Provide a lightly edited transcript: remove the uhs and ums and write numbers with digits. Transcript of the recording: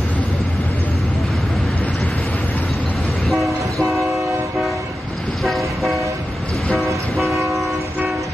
(no speech)